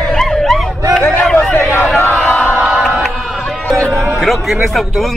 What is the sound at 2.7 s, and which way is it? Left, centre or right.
Chant, centre.